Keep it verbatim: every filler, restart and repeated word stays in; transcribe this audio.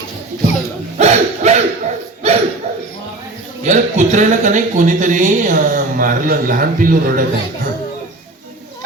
थोडं लांब. यार, कुत्र्याला का नाही कोणीतरी अं, मारलं. लहान पिल्लू रडत आहे. हं.